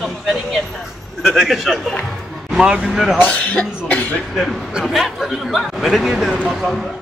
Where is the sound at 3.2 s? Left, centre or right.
Left.